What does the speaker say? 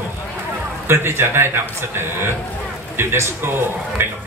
เพื่อที่จะได้นำเสนอ ยูเนสโกเป็นลำ